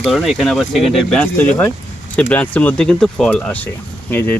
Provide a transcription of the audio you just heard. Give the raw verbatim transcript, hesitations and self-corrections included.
ধরনের এখানে আবার সেকেন্ডারি ব্রাঞ্চ তৈরি হয়, সেই ব্রাঞ্চের মধ্যে কিন্তু ফল আসে। এই যে।